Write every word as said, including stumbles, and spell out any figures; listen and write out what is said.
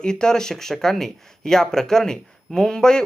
इतर शिक्षकांनी या प्रकरणी मुंबई.